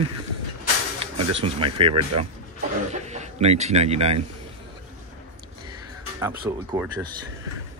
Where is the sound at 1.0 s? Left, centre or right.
Centre.